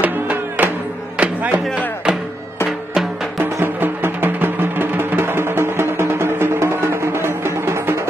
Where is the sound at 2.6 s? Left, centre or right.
Centre.